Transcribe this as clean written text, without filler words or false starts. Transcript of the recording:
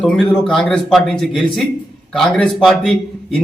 9లో Congress party నుంచి గెలిచి Congress party.